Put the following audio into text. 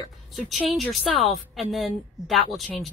So change yourself, and then that will change.